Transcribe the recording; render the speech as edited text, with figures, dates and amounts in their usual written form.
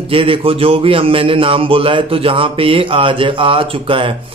ये देखो जो भी हम मैंने नाम बोला है तो जहां पे ये आ चुका है।